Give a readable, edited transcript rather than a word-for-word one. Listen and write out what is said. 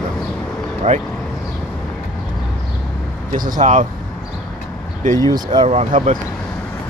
Right? This is how they use L. Ron Hubbard.